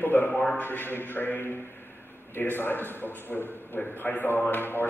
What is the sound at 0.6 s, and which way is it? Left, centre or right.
A man's voice, left.